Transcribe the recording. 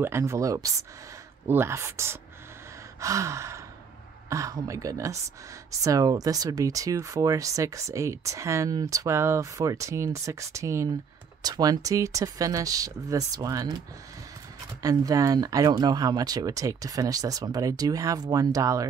Envelopes left. Oh my goodness. So this would be 2, 4, 6, 8, 10, 12, 14, 16, 20 to finish this one. And then I don't know how much it would take to finish this one, but I do have $1.